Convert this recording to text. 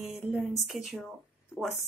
Learning schedule was